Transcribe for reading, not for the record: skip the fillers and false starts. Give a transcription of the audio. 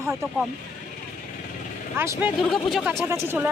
হয়তো কম আসবে, দুর্গাপুজো কাছাকাছি চলে।